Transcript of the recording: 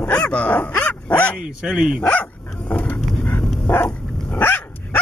Epa. Ei, se liiku.